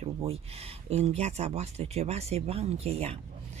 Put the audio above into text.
Voi. În viața voastră ceva se va încheia.